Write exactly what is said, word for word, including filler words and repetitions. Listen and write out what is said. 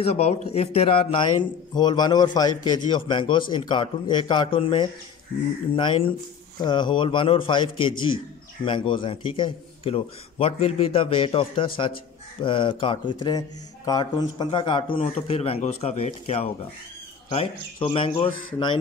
Is about if there are nine whole one over five kg of mangoes in carton. एक cartoon में nine whole one over five kg mangoes हैं, ठीक है, kilo. What will be the weight of the such carton? इतने cartoon, पंद्रह cartoon हो तो फिर मैंगोज का वेट क्या होगा, right? So mangoes nine.